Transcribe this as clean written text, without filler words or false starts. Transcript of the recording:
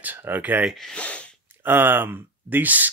Okay. These